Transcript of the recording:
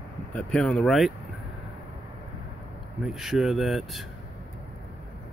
That pin on the right. Make sure that